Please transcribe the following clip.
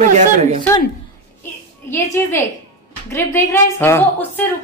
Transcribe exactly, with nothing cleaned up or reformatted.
सुन सुन, ये चीज देख, ग्रिप देख रहा है इसकी, हाँ। वो उससे रुक।